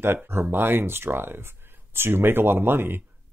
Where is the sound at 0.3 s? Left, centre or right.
Right.